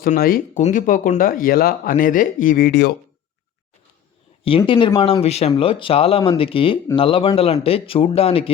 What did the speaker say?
వస్తున్నాయి. కుంగిపోకుండా ఎలా అనేదే ఈ వీడియో. ఇంటి నిర్మాణం విషయంలో చాలామందికి నల్లబండలంటే చూడ్డానికి.